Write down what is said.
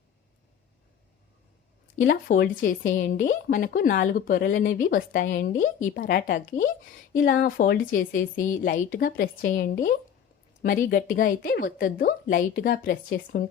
ఇలా ఫోల్డ్ చేసేయండి. మనకు 4 పొరలు అనేవి వస్తాయండి ఈ పరాటాకి. ఇలా ఫోల్డ్ చేసేసి లైట్గా ప్రెస్ చేయండి. మరీ గట్టిగా అయితే ఒత్తొద్దు, లైట్గా ప్రెస్ చేసుకుంటే.